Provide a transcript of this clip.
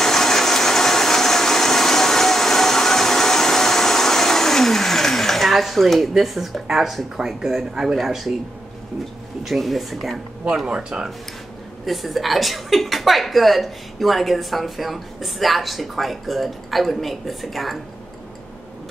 Actually, this is actually quite good. I would actually drink this again. One more time. This is actually quite good. You want to get this on film? This is actually quite good. I would make this again.